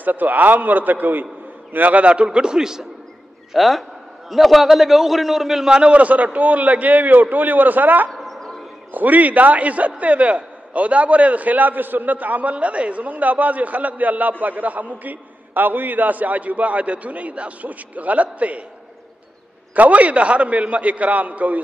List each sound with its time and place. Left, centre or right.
0.0 s a man's voice: right
2.2 s a man's voice: centre
3.5 s a man's voice: centre
5.7 s a man's voice: right
8.1 s a sound: centre
8.9 s a man's voice: right
19.7 s a man's voice: right